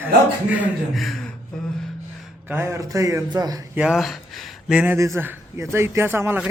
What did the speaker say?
अलख निरंजन. काय अर्थ आहे यांचा, या लेण्याद्रीचा? याचा इतिहास आम्हाला काही.